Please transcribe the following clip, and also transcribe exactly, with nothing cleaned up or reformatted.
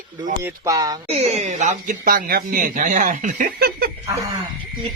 ดูงีดปาง นี่รามกินปังครับเนี่ยฉายา อ่า